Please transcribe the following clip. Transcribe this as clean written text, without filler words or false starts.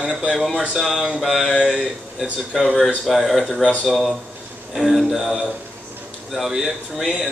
I'm going to play one more song it's a cover, it's by Arthur Russell, and that'll be it for me.